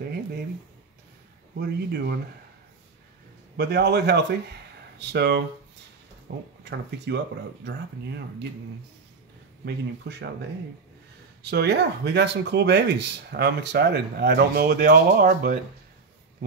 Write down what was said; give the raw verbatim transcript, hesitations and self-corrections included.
Hey, baby, what are you doing? But they all look healthy. So, oh, I'm trying to pick you up without dropping you or getting, making you push out of the egg. So yeah, we got some cool babies. I'm excited. I don't know what they all are, but.